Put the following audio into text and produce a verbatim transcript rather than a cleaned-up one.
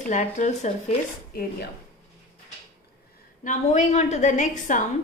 Lateral surface area. Now moving on to the next sum.